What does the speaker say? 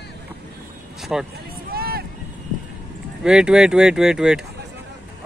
Shot. Wait, wait, wait, wait, wait.